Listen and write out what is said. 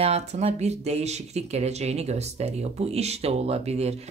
Hayatına bir değişiklik geleceğini gösteriyor. Bu iş de olabilir.